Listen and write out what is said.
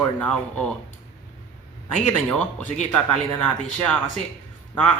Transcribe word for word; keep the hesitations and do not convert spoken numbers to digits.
For now. Oh. Nakikita nyo? O sige, tatali na natin siya kasi naka